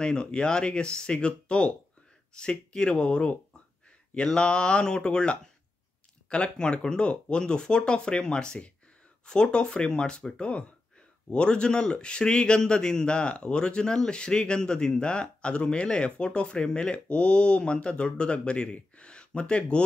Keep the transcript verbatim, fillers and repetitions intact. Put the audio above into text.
Nine ಯಾರಿಗೆ ಸಿಗುತ್ತೋ, ಸಿಕ್ಕಿರುವವರು ಎಲ್ಲ ನೋಟುಗಳನ್ನ ಕಲೆಕ್ಟ್ ಮಾಡಿಕೊಂಡು ಒಂದು ಫೋಟೋ ಫ್ರೇಮ್ ಮಾಡಿಸಿ. ಫೋಟೋ ಫ್ರೇಮ್ ಮಾಡಿಸ್ಬಿಟ್ಟು ಒರಿಜಿನಲ್ ಶ್ರೀಗಂಧದಿಂದ ಒರಿಜಿನಲ್ ಶ್ರೀಗಂಧದಿಂದ ಅದ್ರ ಮೇಲೆ ಫೋಟೋ ಫ್ರೇಮ್ ಮೇಲೆ ಓಮ್ ಅಂತ ದೊಡ್ಡದಾಗಿ ಬರೀರಿ. ಮತ್ತು ಗೋ.